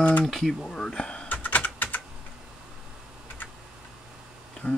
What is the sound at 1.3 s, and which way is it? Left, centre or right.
Typing, left.